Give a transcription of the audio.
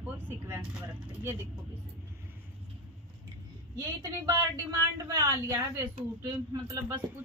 और sequence work. ये देखो बे सूट, ये इतनी बार डिमांड में आ लिया है बे सूट, मतलब बस।